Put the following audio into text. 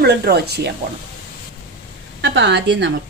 നമ്മൾ ഡ്രോ ചെയ്യാൻ പോണത്. അപ്പോൾ ആദ്യം നമുക്ക്